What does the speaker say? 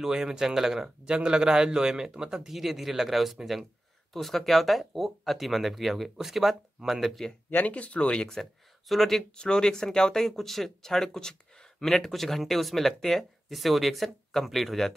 लोहे में जंग लगना, जंग लग रहा है लोहे में तो मतलब धीरे धीरे लग रहा है उसमें जंग, तो उसका क्या होता है, वो अतिमंद अभिक्रिया हो गई। उसके बाद मंद अभिक्रिया यानी कि slow reaction. Slow reaction क्या होता है कि कुछ क्षण, कुछ मिनट, कुछ घंटे उसमें लगते हैं जिससे वो रिएक्शन कंप्लीट हो जाती है।